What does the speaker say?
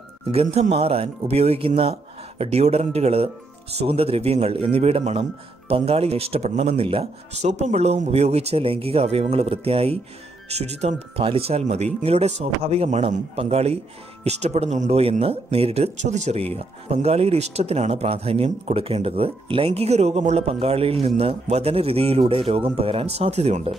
ഗന്ധം മാറാൻ ഉപയോഗിക്കുന്ന ഡിയോഡറന്റുകൾ, സുഗന്ധദ്രവ്യങ്ങൾ എന്നിവയുടെ മണം പങ്കാളി ഇഷ്ടപ്പെടണമെന്നില്ല. സോപ്പും വെള്ളവും ഉപയോഗിച്ച് ലൈംഗിക അവയവങ്ങൾ വൃത്തിയായി ശുചിത്വം പാലിച്ചാൽ മതി. നിങ്ങളുടെ സ്വാഭാവിക മണം പങ്കാളി ഇഷ്ടപ്പെടുന്നുണ്ടോ എന്ന് നേരിട്ട് ചോദിച്ചറിയുക. പങ്കാളിയുടെ ഇഷ്ടത്തിനാണ് പ്രാധാന്യം കൊടുക്കേണ്ടത്. ലൈംഗിക രോഗമുള്ള പങ്കാളിയിൽ നിന്ന് വദനരതിയിലൂടെ രോഗം പകരാൻ സാധ്യതയുണ്ട്.